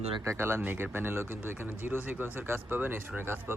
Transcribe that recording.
সুন্দর একটা কালার, নেকের প্যানেলও কিন্তু এখানে জিরো সিকোয়েন্সের কাজ পাবেন, স্টোনের কাজ পাবেন।